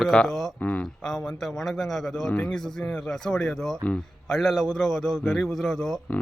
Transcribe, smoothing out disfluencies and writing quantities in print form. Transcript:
ಅಂತ ಒಣಗ್ದಂಗೆ ಆಗೋದು, ತೆಂಗಿ ಸಸಿ ರಸ ಹೊಡೆಯೋದು, ಹಳ್ಳೆಲ್ಲ ಉದ್ರೋಗೋದು, ಗರಿ ಉದ್ರೋದು.